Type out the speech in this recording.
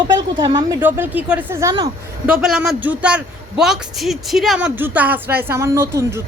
ডোপেল কোথায় মাম্মি? ডোপেল কি করেছে জানো? ডোপেল আমার জুতার বক্স ছিঁড়ে আমার জুতা হাসরাইছে, আমার নতুন জুতা।